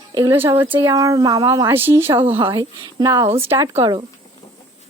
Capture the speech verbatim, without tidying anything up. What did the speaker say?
এগুলো সব হচ্ছে কি আমার মামা মাসি সব হয়। নাও স্টার্ট করো।